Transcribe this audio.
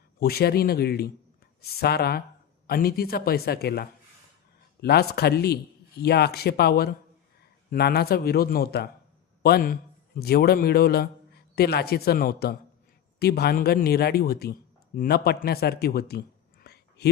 हुशारीनं गिळली. सारा अनितीचा पैसा केला. लाच खाल्ली या आक्षेपावर नानाचा विरोध नव्हता. पण जेवढं मिळवलं ते लाचेचं नव्हतं. ती भानगड निराळी होती. न पटण्यासारखी होती. ही.